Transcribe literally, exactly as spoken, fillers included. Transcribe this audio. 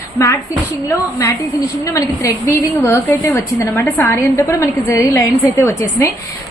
Matte finishing లో మ్యాటి finishing లో మనకి thread weaving work అయితే వచ్చింది అనమాట. సారీ అంతా కూడా మనకి జరీ లైన్స్ అయితే వచ్చేసినాయి.